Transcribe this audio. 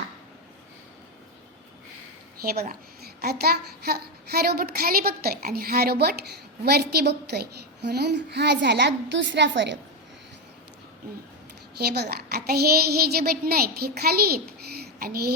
हे बघा, आता हा रोबोट खाली बघतोय आणि हा रोबोट वरती बघतोय, म्हणून हा झाला दुसरा फरक. हे बघा, आता हे जे बटन आहेत हे खाली आहेत आणि.